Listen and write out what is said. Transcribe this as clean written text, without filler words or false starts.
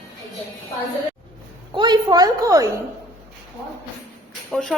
কই ফল কই? ও।